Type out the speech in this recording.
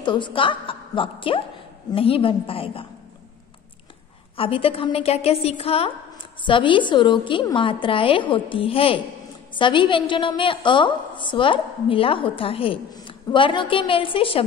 तो उसका वाक्य नहीं बन पाएगा। अभी तक हमने क्या क्या सीखा? सभी स्वरों की मात्राएं होती है। सभी व्यंजनों में अ स्वर मिला होता है। वर्णों के मेल से शब्द।